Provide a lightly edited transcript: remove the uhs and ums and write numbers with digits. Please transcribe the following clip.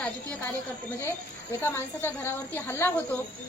राजकीय कार्यकर्ते म्हणजे एका माणसाच्या घरावरती हल्ला होतो.